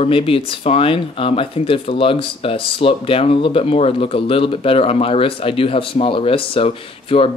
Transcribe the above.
Or maybe it's fine. I think that if the lugs slope down a little bit more, it'd look a little bit better on my wrist. I do have smaller wrists, so if you are